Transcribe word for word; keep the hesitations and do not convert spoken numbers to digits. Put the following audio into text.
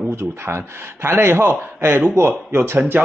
屋主谈，谈了以后，哎，如果有成交。